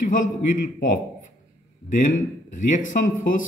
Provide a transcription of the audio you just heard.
Valve will pop, then reaction force.